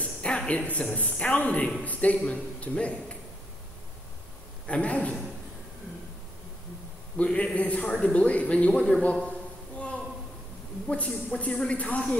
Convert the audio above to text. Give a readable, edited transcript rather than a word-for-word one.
It's an astounding statement to make. Imagine. It's hard to believe. And you wonder, well, what's he really talking